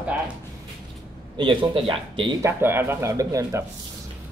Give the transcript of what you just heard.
Cái bây giờ xuống tôi dạ chỉ cắt rồi anh bắt đầu đứng lên tập.